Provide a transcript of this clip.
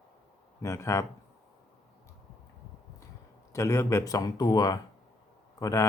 นะครับ จะเลือกแบบ 2 ตัว ก็ได้